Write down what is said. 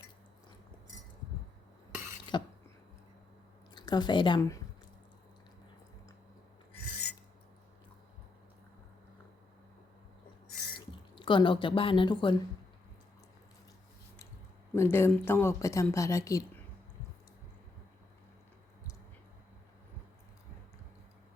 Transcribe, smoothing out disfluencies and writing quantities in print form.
กับ กาแฟดำ ก่อนออกจากบ้านนะทุกคน เหมือนเดิมต้องออกไปทำภารกิจ